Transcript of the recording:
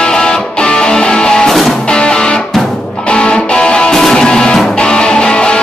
(no speech)